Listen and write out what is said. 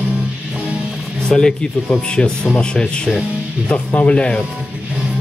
Соляки тут вообще сумасшедшие. Вдохновляют.